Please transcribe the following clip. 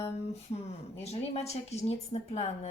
Jeżeli macie jakieś niecne plany,